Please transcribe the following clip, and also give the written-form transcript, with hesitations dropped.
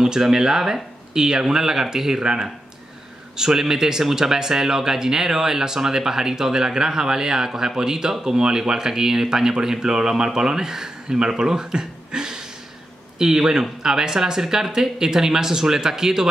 Mucho también las aves y algunas lagartijas y ranas. Suelen meterse muchas veces en los gallineros, en la zona de pajaritos de las granjas, ¿vale? A coger pollitos, como al igual que aquí en España, por ejemplo, los malpolones, el malpolón. Y bueno, a veces al acercarte, este animal se suele estar quieto,